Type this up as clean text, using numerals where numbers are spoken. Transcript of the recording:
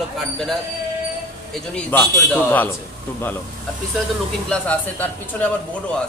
কাটবে না, এই জন্য ইজি করে দেওয়া হয়েছে। খুব ভালো। আর পিছনে তো লুকিং গ্লাস আছে, তার পিছনে আবার বোর্ডও আছে।